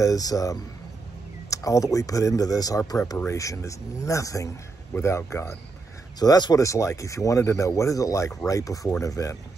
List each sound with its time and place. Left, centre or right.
0.0 s speech: left
6.1 s speech: left
6.6 s speech: left